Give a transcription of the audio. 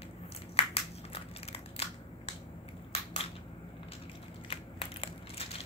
(no speech)